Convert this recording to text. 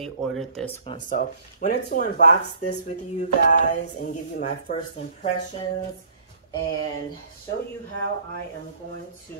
Ordered this one. So wanted to unbox this with you guys and give you my first impressions and show you how I am going to.